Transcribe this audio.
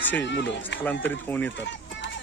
मुलं स्थलांतरित होऊन येतात.